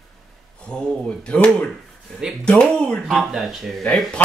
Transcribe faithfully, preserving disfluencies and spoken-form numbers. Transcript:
Oh, dude. They Dude! Pop that cherry. They pop.